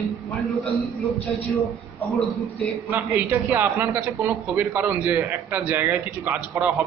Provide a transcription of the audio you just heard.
মানে লোকাল লোক চাইছিল অবরোধ করতে। না, এইটা কি আপনার কাছে কোনো ক্ষোভের কারণ যে একটা জায়গায় কিছু কাজ করা হবে?